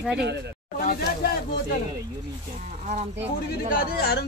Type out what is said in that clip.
पानी दे चाहे बोतल। आराम दे। पूरी भी दिखा दे।